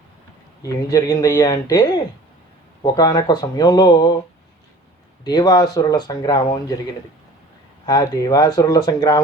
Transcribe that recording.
ఏమి జరిగిందయ్యా అంటే, ఒకానొక సమయంలో దేవాసురుల సంగ్రామం జరిగినది. ఆ దేవాసురుల సంగ్రామం.